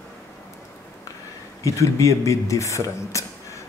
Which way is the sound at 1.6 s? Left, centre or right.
Left.